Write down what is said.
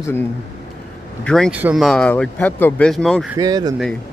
And drink some like Pepto-Bismol shit, and they